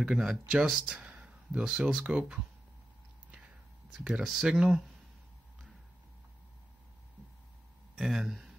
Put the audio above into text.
We're gonna adjust the oscilloscope to get a signal, and